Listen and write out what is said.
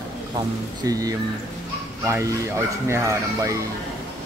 ខំព្យាយាមវាយឲ្យឈ្នះដើម្បី។